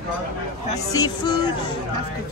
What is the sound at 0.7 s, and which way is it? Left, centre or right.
Speech, centre.